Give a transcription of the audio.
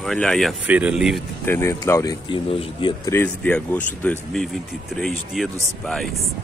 Olha aí a Feira Livre de Tenente Laurentino, hoje dia 13 de agosto de 2023, Dia dos Pais.